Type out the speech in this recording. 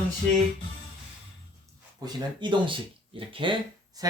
식, 보시는 이동식 이렇게 세